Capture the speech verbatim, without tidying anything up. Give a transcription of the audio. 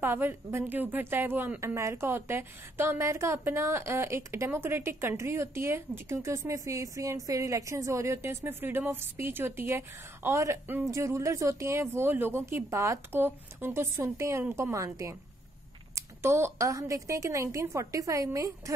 Power बन के उभरता है, वो अमेरिका होता है। तो अमेरिका अपना एक डेमोक्रेटिक कंट्री होती है, क्योंकि उसमें free free and fair elections हो रहे होते हैं, उसमें freedom of speech होती है और जो रूलर्स होती हैं, वो लोगों की बात को उनको सुनते हैं और उनको मानते हैं। तो हम देखते हैं कि nineteen forty five में।